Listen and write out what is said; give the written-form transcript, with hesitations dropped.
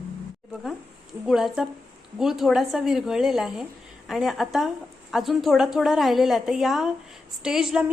बघा, गूळ थोडासा विरघळलेला आहे आणि आता अजून थोडा थोडा राहिलेला आहे. तर या स्टेजला मी